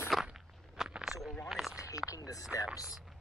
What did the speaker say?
So Iran is taking the steps.